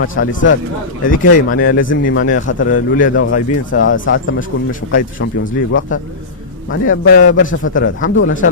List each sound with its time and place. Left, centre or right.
0.0 s speech: left
2.2 s a man's voice: left